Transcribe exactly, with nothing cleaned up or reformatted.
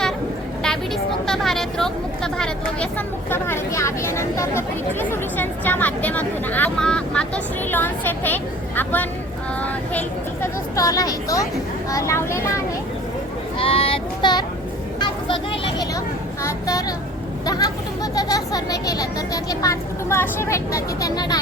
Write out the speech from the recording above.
Diabetes मुक्त भारत, रोगमुक्त भारत व व्यसनमुक्त भारत या अभियानांतर्गत रिचवे सोल्युशन्सच्या माध्यमातून आ- मा मातोश्री लॉन्स येथे आपण हेल्थचा जो स्टॉल आहे तो अ, लावलेला आहे. अ, तर आज बघायला गेलं अ, तर दहा कुटुंबाचा जर सर्वे केला तर त्यातले पाच कुटुंब असे भेटतात की त्यांना.